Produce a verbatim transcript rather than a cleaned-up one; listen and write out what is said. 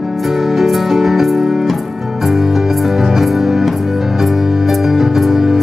(no speech)